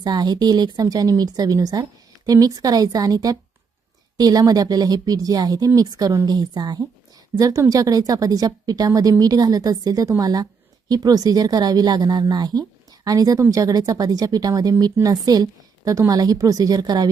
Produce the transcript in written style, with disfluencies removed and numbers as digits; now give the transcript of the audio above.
आहे. तेल 1 चमचा आणि मीठ चवीनुसार ते मिक्स करायचं आणि त्या तेलामध्ये आपल्याला हे पीठ जे आहे ते मिक्स करून घ्यायचं आहे. जर तुमच्याकडे चपातीच्या पिठामध्ये मीठ घालत असेल तर तुम्हाला ही प्रोसिजर करावी लागणार नाही आणि जर तुमच्याकडे चपातीच्या पिठामध्ये मीठ नसेल तर तुम्हाला ही प्रोसिजर करावी.